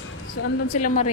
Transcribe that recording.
So, andun sila Marie.